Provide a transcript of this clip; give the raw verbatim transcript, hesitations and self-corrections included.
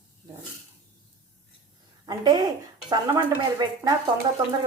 అంటే సన్న మంట మీద పెట్టినా తొందర తొందరగా.